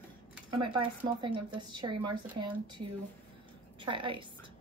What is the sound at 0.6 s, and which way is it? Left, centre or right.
A woman's voice, centre.